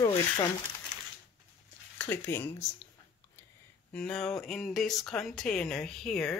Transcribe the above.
Grow it from clippings. Now in this container here,